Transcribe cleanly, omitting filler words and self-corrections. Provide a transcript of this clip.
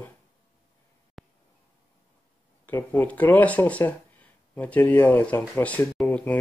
Капот красился, материалы там проседают. Мы.